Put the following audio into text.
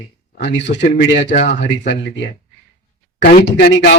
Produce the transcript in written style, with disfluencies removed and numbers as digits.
आणि सोशल मीडियाच्या आहारी चाललेली आहे. काही ठिकाणी गाव.